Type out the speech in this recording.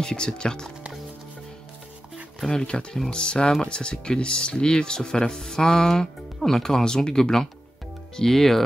Magnifique cette carte. Pas mal de cartes éléments sabre. Et ça c'est que des sleeves, sauf à la fin. Oh, on a encore un zombie gobelin qui est.